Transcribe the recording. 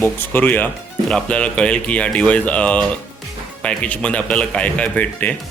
Box करूया, तर आपल्याला कळेल की या डिवाईस पॅकेजमध्ये आपल्याला काय काय भेटते.